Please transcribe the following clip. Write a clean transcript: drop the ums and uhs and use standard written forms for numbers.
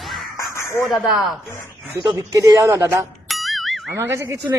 ও দাদা, দুটো ভিক্ষে দিয়ে যাও না দাদা। আমার কাছে কিছু নেই।